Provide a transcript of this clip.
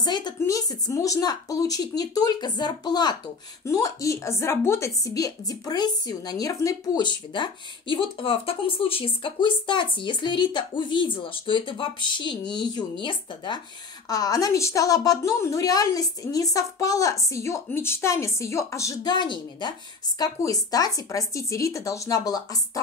За этот месяц можно получить не только зарплату, но и заработать себе депрессию на нервной почве, да? И вот в таком случае, с какой стати, если Рита увидела, что это вообще не ее место, да, она мечтала об одном, но реальность не совпала с ее мечтами, с ее ожиданиями, да? С какой стати, простите, Рита должна была оставаться